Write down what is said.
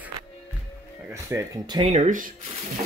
Like I said, containers.